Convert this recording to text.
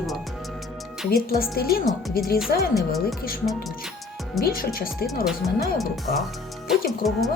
Від пластиліну відрізаю невеликий шматочок. Більшу частину розминаю в руках, потім круговим.